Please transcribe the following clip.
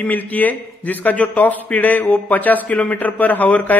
मिलती है, जिसका जो टॉप स्पीड है वो 50 kilometre per hour का।